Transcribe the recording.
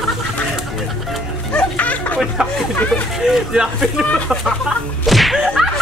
Yapin mo.